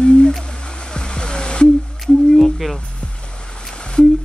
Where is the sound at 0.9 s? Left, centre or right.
Left.